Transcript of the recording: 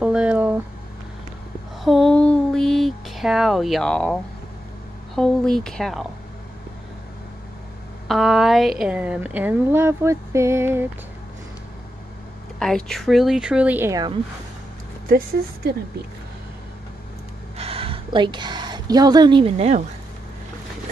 A little. Holy cow, y'all. Holy cow. I am in love with it. I truly, truly am. This is gonna be like, y'all don't even know.